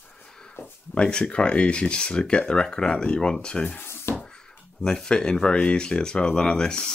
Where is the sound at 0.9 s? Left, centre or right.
Centre.